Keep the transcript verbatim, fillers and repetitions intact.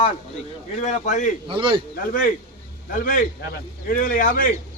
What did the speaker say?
ఏడు వేల పది. నలభై. నలభై, నలభై, ఏడు వేల యాభై.